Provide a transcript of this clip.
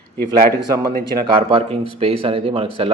ఈ ఫ్లాట్కి సంబంధించిన car parking space అనేది మనకు సెల్లార్.